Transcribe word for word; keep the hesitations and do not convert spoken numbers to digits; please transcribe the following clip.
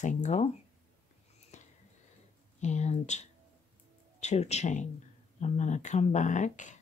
Single and two chain. I'm gonna come back.